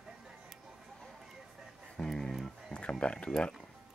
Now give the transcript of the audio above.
We'll come back to that.